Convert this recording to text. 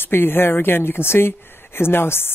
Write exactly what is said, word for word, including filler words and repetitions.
Speed here again, you can see, is now